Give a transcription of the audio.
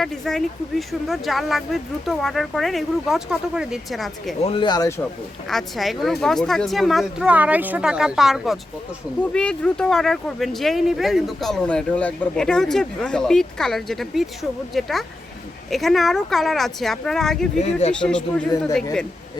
ডিজাইনই খুবই সুন্দর, যার লাগবে দ্রুত অর্ডার করেন। এগুলো গজ কত করে দিচ্ছেন আজকে? অনলি 250 আপু। আচ্ছা, এগুলো গজ থাকছে মাত্র 250 টাকা পার গজ। খুবই দ্রুত অর্ডার করবেন যেই নেবেন। কিন্তু কালো না, এটা হলো একবার এটা হচ্ছে পিত কালার, যেটা পিত সবুজ যেটা। এখানে আরো কালার আছে, আপনারা আগে ভিডিওটি শেষ পর্যন্ত দেখবেন।